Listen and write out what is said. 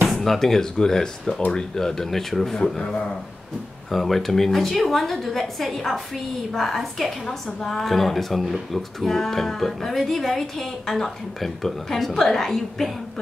Nothing as good as the natural food. Vitamin. Actually, wanted to set it up free, but I scared cannot survive. Cannot. This one looks too pampered. Already very tame. Not pampered. Pampered. Pampered, you pampered.